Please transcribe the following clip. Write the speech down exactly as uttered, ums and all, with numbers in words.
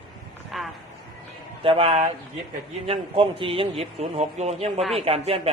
ค่ะ แต่ว่าหยิบกับหยิบยังคงที่ยังหยิบศูนย์หกอยู่ยังบ่มีการเปลี่ยนแปลง